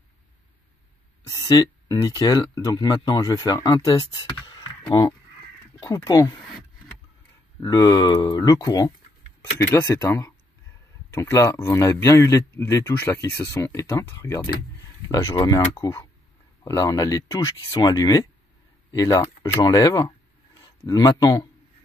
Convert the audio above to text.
C'est nickel. Donc maintenant, je vais faire un test en coupant le courant, parce qu'il doit s'éteindre. Donc là, on a bien eu les touches là qui se sont éteintes. Regardez, là je remets un coup. Là, on a les touches qui sont allumées. Et là, j'enlève. Maintenant,